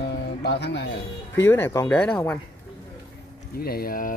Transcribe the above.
3 tháng nay rồi. Phía dưới này còn đế nữa không anh? Dưới này.